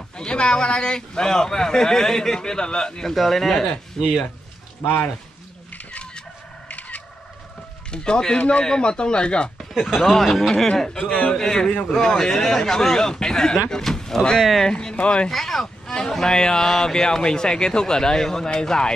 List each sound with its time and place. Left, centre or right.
0.2 s speech: left
3.2 s speech: centre
6.7 s fowl: left
7.9 s speech: left
8.4 s a man's voice: left
8.6 s speech: left
9.8 s speech: centre
10.1 s speech: centre; by 15.2 s left
15.2 s speech: centre